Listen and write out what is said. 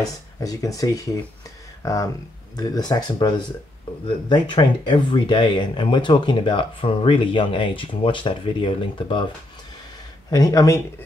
As you can see here, the Saxon brothers, they trained every day, and we're talking about from a really young age. You can watch that video linked above. And I mean,